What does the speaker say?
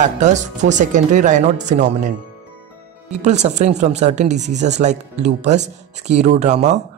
Factors for secondary Raynaud phenomenon. People suffering from certain diseases like lupus, scleroderma,